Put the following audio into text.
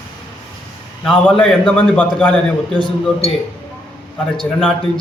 నా వల్ల ఎంతమంది బతకాలి అనే ఉద్దేశంతో తన చిన్ననాటి నుంచి.